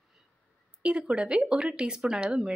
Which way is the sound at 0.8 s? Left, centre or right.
Centre.